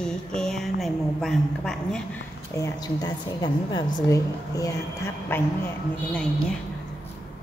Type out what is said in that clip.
Cái này màu vàng các bạn nhé. Đây ạ, chúng ta sẽ gắn vào dưới cái tháp bánh này như thế này nhé.